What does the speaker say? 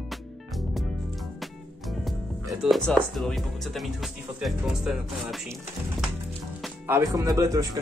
Je to docela stylový, pokud chcete mít hustý fotky, tak tohle je to nejlepší. A abychom nebyli troška.